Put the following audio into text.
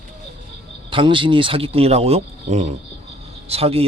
당신이 사기꾼이라고요? 응. 사기.